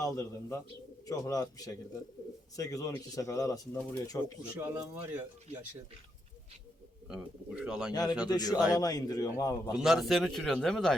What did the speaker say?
Aldırdığımda çok rahat bir şekilde 8-12 sefer arasında buraya çok güzel. O kuşu alan var ya yaşadı. Evet, bu kuşu alan yaşadı diyor Yani bir de şu dayı. alana indiriyorum abi bak. yani. Bunları sen uçuruyorsun değil mi dayı?